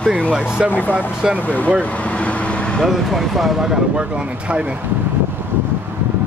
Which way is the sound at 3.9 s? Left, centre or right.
Right.